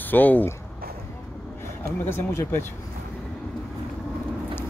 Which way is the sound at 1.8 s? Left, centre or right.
Left.